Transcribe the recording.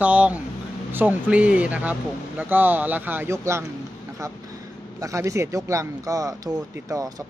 ซองส่งฟรีนะครับผมแล้วก็ราคายกลังนะครับ ราคาพิเศษยกลังก็โทรติดต่อสอบ